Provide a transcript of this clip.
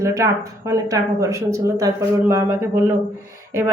Tough, অনেক tough operation ছিল। তারপর ওর মা আমাকে বললো এবার।